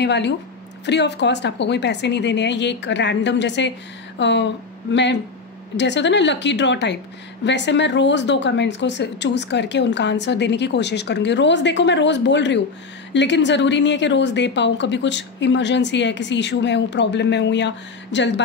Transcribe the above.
वाली हूँ free of cost, आपको कोई पैसे नहीं देने हैं। ये एक रैंडम जैसे मैं जैसे होता है ना lucky draw type, वैसे मैं रोज़ दो कमेंट्स को चूज़ करके उनका आंसर देने की कोशिश करूँगी। रोज़ देखो, मैं रोज़ बोल रही हूँ, लेकिन ज़रूरी नहीं है कि रोज़ दे पाऊँ। कभी कुछ इमरजेंसी है, किसी इशू में हूँ, प्रॉब्लम में हूँ या जल्दबाजी।